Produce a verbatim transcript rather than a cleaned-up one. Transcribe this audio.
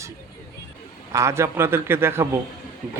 আজ আপনাদেরকে দেখাবো।